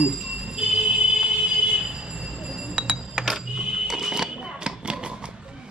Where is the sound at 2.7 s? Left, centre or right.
Right.